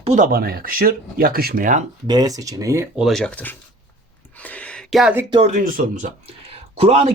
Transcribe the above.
Bu da bana yakışır. Yakışmayan B seçeneği olacaktır. Geldik dördüncü sorumuza. Kur'an-ı